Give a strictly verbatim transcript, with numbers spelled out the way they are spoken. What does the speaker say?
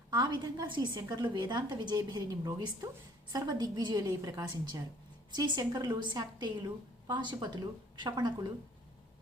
ఆ విధంగా శ్రీ శంకరులు వేదాంత విజయభేరిని మ్రోగిస్తూ సర్వ దిగ్విజయులై ప్రకాశించారు. శ్రీ శంకరులు శాక్తేయులు, పాశుపతులు, క్షపణకులు.